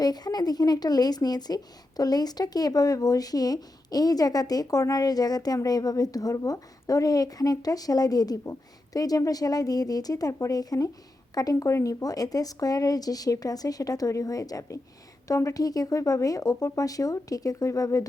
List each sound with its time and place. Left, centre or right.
0.0 s speech: left